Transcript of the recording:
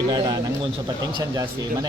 ಬೇಡ, ನಂಗೊಂದು ಸ್ವಲ್ಪ ಟೆನ್ಷನ್ ಜಾಸ್ತಿ ಮನೆ.